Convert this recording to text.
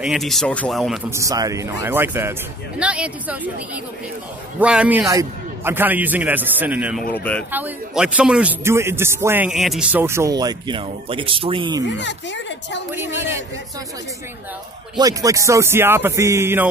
Antisocial element from society. You know, I like that. Not antisocial, the evil people. Right, I mean, I'm kind of using it as a synonym a little bit. How is like someone who's displaying antisocial, like, you know, like extreme. You're not there to tell me. What do you mean antisocial extreme, though? Like sociopathy, you know,